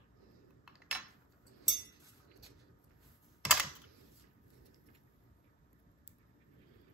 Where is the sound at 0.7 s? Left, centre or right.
Centre.